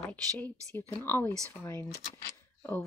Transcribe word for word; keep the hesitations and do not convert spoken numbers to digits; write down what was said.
Like shapes, you can always find oval.